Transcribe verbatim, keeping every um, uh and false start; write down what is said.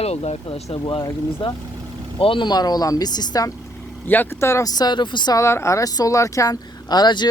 Oldu arkadaşlar bu aracımızda. on numara olan bir sistem. Yakıt tasarrufu sağlar. Araç sollarken aracı.